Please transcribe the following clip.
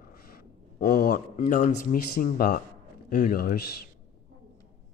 Or none's missing, but who knows.